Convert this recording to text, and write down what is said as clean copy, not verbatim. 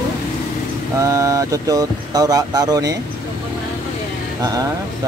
Coco taro nih. Coco taro ya.